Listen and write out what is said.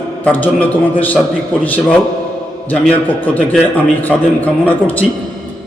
তার জন্য তোমাদের সার্বিক পরিষেবাও জামিয়ার পক্ষ থেকে আমি খাদেম কামনা করছি।